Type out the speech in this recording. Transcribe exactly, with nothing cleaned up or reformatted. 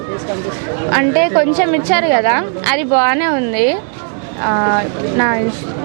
అంటే కొంచెం ఇచ్చారు కదా, అది బాగానే ఉంది. ఆ, నా.